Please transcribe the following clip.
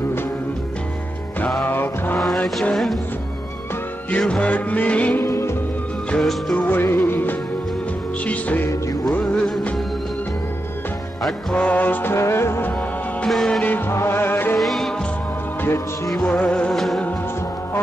Now conscience, you hurt me just the way she said you would. I caused her many heartaches, yet she was.